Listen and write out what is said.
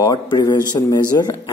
Prevention measure.